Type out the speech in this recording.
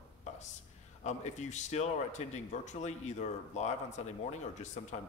us. If you still are attending virtually, either live on Sunday morning or just sometime